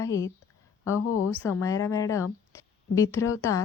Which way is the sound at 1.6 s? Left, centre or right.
Centre.